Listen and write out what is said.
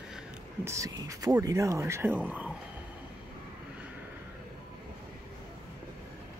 Let's see, $40, hell no.